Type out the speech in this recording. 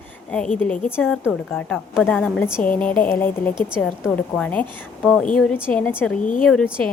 ഇതിലേക്ക് ചേർത്ത് കൊടുക്കുക കേട്ടോ. അപ്പോൾ ഇതാ നമ്മൾ ചേനയുടെ ഇല ഇതിലേക്ക് ചേർത്ത് കൊടുക്കുവാണേ. അപ്പോൾ ഈ ഒരു ചേന ചെറിയൊരു ചേന.